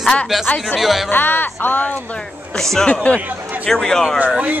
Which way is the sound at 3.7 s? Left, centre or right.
Centre.